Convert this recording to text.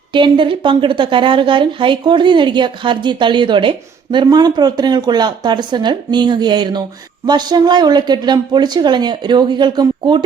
ടെൻഡറിൽ പങ്കെടുത്ത കരാറുകാരൻ ഹൈക്കോടതി നൽകിയ ഹർജി തള്ളിയതോടെ നിർമ്മാണ പ്രവർത്തനങ്ങൾക്കുള്ള തടസ്സങ്ങൾ നീങ്ങുകയായിരുന്നു. വർഷങ്ങളായുള്ള കെട്ടിടം പൊളിച്ചുകളഞ്ഞ് രോഗികൾക്കും.